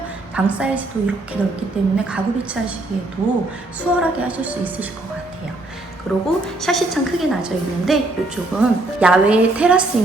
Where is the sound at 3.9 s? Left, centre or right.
Centre.